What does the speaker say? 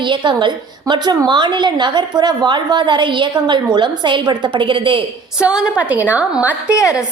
இயக்கங்கள் மற்றும் மாநில நகர்ப்புற வாழ்வாதார இயக்கங்கள் மூலம் செயல்படுத்தப்படுகிறது. ஸோ வந்து பார்த்தீங்கன்னா மத்திய அரசு.